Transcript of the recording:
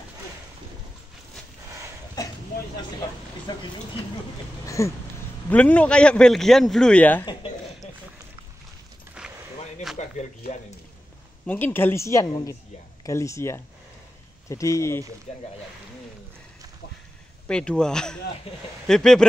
Blenu kayak Belgian Blue ya. Cuman ini bukan Belgian ini. Mungkin Galician mungkin. Galician. Jadi Belgian nggak kayak gini. P2. BB.